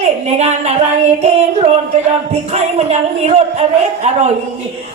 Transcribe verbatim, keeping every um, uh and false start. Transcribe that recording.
ในงานอะไรเกงโรนกระยอนพริกไทยมันยังมีรสอร่อยอร่อย